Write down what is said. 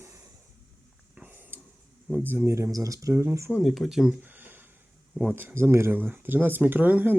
От заміряємо зараз природний фон і потім от, заміряли. 13 мікрорентген.